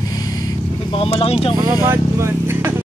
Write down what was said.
Baka malaking tiyan ko. Mga madman.